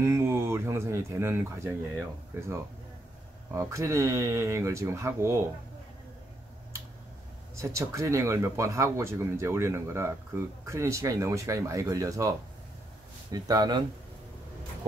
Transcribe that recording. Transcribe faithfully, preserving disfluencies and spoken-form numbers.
곡물 형성이 되는 과정이에요. 그래서 어, 클리닝을 지금 하고 세척 클리닝을 몇 번 하고 지금 이제 올리는 거라 그 클리닝 시간이 너무 시간이 많이 걸려서 일단은.